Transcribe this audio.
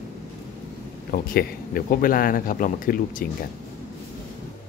โอเค เดี๋ยวครบเวลานะครับ เรามาขึ้นรูปจริงกัน